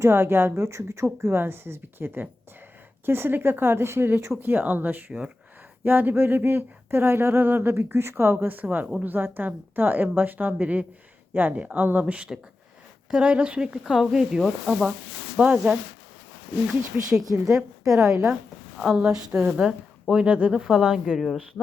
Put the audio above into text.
Kucağa gelmiyor çünkü çok güvensiz bir kedi. Kesinlikle kardeşleriyle çok iyi anlaşıyor. Yani böyle bir Pera'yla aralarında bir güç kavgası var. Onu zaten ta en baştan beri yani anlamıştık. Pera'yla sürekli kavga ediyor ama bazen ilginç bir şekilde Pera'yla anlaştığını, oynadığını falan görüyoruz.